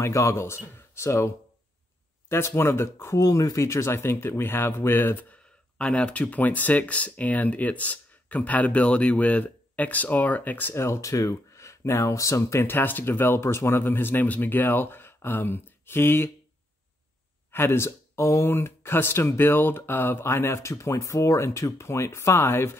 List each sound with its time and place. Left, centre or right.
0.0 s a man's voice: left
3.2 s speech: left
10.7 s speech: left
17.5 s speech: left